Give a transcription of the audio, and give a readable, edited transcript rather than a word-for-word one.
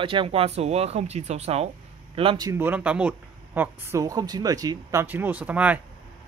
Cho em qua số 0966 594 581 hoặc số 0979 891 682.